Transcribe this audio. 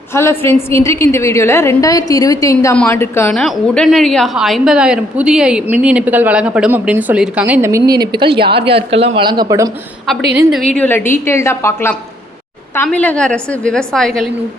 Hello friends, இன்றைக்கு இந்த வீடியோவில் 2025ஆம் ஆண்டுக்கான உடனடியாக 50,000 புதிய மின் இணைப்புகள் வழங்கப்படும் அப்படின்னு சொல்லியிருக்காங்க. இந்த மின் இணைப்புகள் யார் யாருக்கெல்லாம் வழங்கப்படும் அப்படின்னு இந்த வீடியோவில் டீட்டெயில்டாக பார்க்கலாம். தமிழக அரசு விவசாயிகளின்